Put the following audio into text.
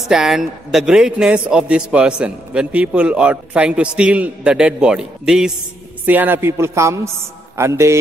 Understand the greatness of this person. When people are trying to steal the dead body, these Sihanaka people comes and they